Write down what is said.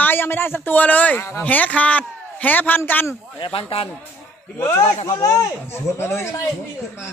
ยังไม่ได้สักตัวเลย แหขาด แหพันกัน แหพันกัน หมดสวัสดิ์นะครับผม สวนมาเลยครับสวนขึ้นมา